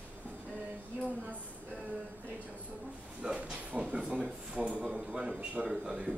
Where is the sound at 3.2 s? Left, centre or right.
Right.